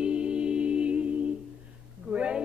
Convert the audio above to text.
Great.